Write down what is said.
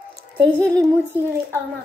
Deze jullie moeten jullie allemaal.